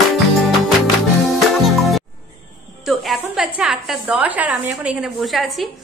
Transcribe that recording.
তো এখন বাজছে 8:10 আর আমি এখন এখানে বসে আছি।